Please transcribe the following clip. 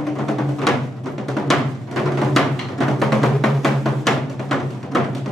(no speech)